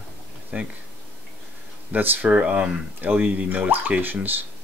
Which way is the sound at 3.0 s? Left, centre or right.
Right.